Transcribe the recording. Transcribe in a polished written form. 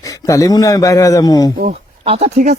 তাহলে মনে হয় আমি বাইরে হয়ে যাবো। ও আচ্ছা ঠিক আছে।